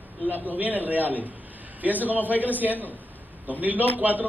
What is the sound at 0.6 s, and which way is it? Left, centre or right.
A man's voice, right.